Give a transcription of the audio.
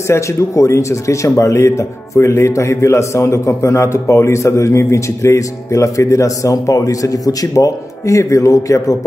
7 do Corinthians, Chrystian Barletta, foi eleito a revelação do Campeonato Paulista 2023 pela Federação Paulista de Futebol e revelou que a proposta